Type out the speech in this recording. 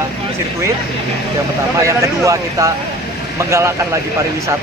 Sirkuit, yang pertama. Yang kedua, kita menggalakkan lagi pariwisata.